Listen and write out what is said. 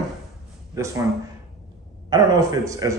This one, I don't know if it's as